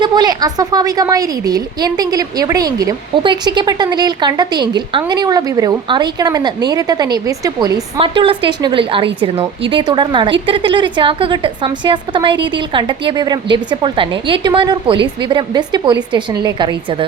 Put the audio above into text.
ഇതുപോലെ അസ്വാഭാവികമായ രീതിയിൽ എന്തെങ്കിലും എവിടെയെങ്കിലും ഉപേക്ഷിക്കപ്പെട്ട നിലയിൽ കണ്ടെത്തിയെങ്കിൽ അങ്ങനെയുള്ള വിവരവും അറിയിക്കണമെന്ന് നേരത്തെ തന്നെ വെസ്റ്റ് പോലീസ് മറ്റുള്ള സ്റ്റേഷനുകളിൽ അറിയിച്ചിരുന്നു. ഇതേ തുടർന്നാണ് ഇത്തരത്തിലൊരു ചാക്കുകെട്ട് സംശയാസ്പദമായ രീതിയിൽ കണ്ടെത്തിയ വിവരം ലഭിച്ചപ്പോൾ തന്നെ ഏറ്റുമാനൂർ പോലീസ് വിവരം വെസ്റ്റ് പോലീസ് സ്റ്റേഷനിലേക്ക് അറിയിച്ചത്.